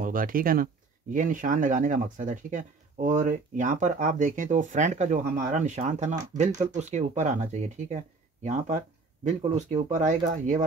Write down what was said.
होगा, ठीक है ना। ये निशान लगाने का मकसद है, ठीक है। और यहाँ पर आप देखें तो फ्रंट का जो हमारा निशान था ना, बिल्कुल उसके ऊपर आना चाहिए, ठीक है। यहाँ पर बिल्कुल उसके ऊपर आएगा ये वाला।